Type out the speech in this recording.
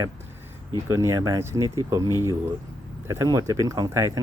บีโกเนียบางชนิดที่ผมมีอยู่ แต่ทั้งหมดจะเป็นของไทยทั้ง